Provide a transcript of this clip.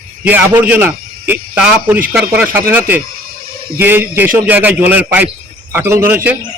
যে আবর্জনা তা পরিষ্কার করার সাথে সাথে যেসব জায়গায় জলের পাইপ ফাটল ধরেছে।